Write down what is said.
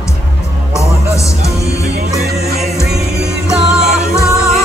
Og når skibet hviler.